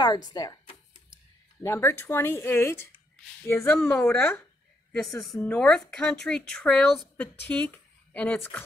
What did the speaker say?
Yards there. Number 28 is a Moda. This is North Country Trails Batik, and it's